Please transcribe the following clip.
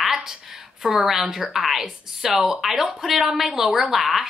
From around your eyes. So I don't put it on my lower lash.